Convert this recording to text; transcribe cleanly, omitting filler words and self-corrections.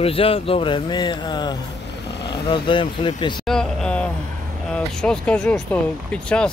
Друзья, добре, ми роздаємо хліб. Що скажу, що під час